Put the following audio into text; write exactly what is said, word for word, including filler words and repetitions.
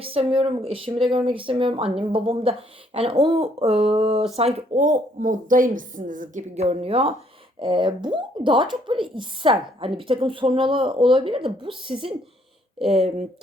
istemiyorum, eşimi de görmek istemiyorum, annemi babamı da. Yani o e, sanki o moddaymışsınız gibi görünüyor. E, bu daha çok böyle içsel, hani bir takım sorunlar olabilir de bu sizin e,